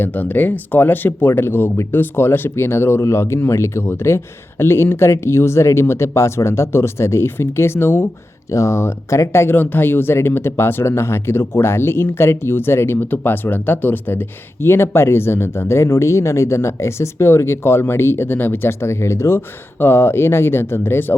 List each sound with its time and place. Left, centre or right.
0.0 s speech: left
8.4 s speech: left